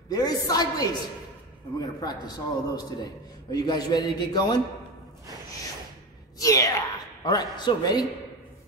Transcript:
There is sideways. And we're gonna practice all of those today. Are you guys ready to get going? Yeah! All right, so ready?